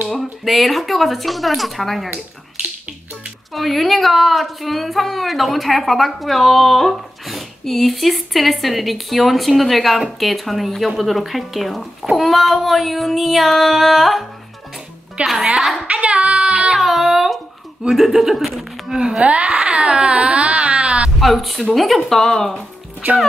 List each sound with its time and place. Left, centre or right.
0.1 s a woman's voice: centre
3.5 s a woman's voice: centre
15.2 s speech: right
15.9 s child singing: right
16.7 s a sound: centre
17.8 s speech: centre
19.2 s speech: right
21.2 s a woman's voice: centre